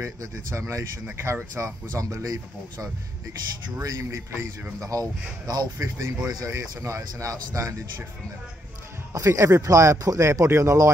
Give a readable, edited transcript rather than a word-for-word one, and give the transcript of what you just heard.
The determination, the character was unbelievable. So extremely pleased with them. The whole 15 boys that are here tonight, it's an outstanding shift from them. I think every player put their body on the line.